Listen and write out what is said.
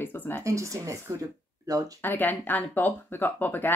Wasn't it? Interesting that it's called a lodge. And again, and Bob, we got Bob again.